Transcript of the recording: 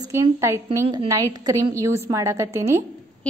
Skin tightening night cream use ಮಾಡಕತ್ತೀನಿ.